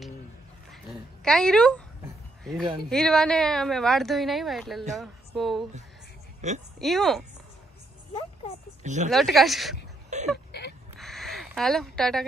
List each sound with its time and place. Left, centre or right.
1.2 s speech: centre
2.9 s speech: centre
6.4 s speech: centre
6.8 s speech: centre
8.8 s a woman's voice: centre
9.1 s speech: centre
10.0 s a sound: centre
10.5 s a sound: left
11.0 s a sound: centre